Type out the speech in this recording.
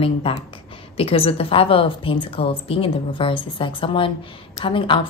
Back, because with the Five of Pentacles being in the reverse, it's like someone coming out.